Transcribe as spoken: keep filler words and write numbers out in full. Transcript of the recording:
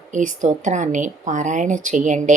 ఈ స్తోత్రాన్ని పారాయణ చెయ్యండి.